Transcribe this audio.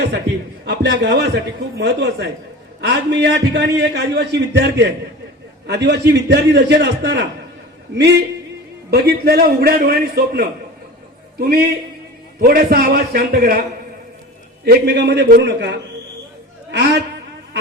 साठी, आपल्या गावासाठी खूप महत्वाचं आहे. आज मी या ठिकाणी एक आदिवासी विद्यार्थी आहे. आदिवासी विद्यार्थी दशेत असताना मी बघितलेलं उघड्या डोळ्यांनी स्वप्न. तुम्ही थोडासा आवाज शांत करा, एकमेकांमध्ये बोलू नका. आज.